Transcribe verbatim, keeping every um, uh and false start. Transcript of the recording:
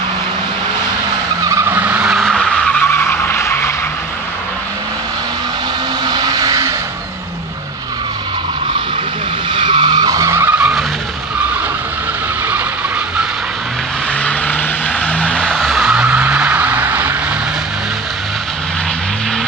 (no speech)